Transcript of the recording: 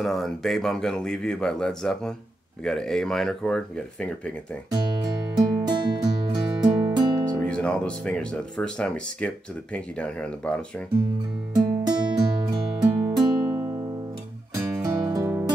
On Babe, I'm Gonna Leave You by Led Zeppelin. We got an A minor chord, we got a finger picking thing. So we're using all those fingers. The first time we skip to the pinky down here on the bottom string.